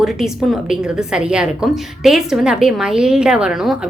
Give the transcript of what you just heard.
1 teaspoon அப்படிங்கிறது சரியாக இருக்கும். டேஸ்ட் வந்து அப்படியே மைல்டாக வரணும்.